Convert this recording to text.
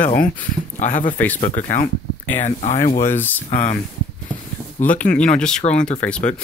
I have a Facebook account, and I was looking, just scrolling through Facebook.